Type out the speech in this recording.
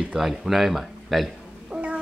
Listo, dale, una vez más, dale. No.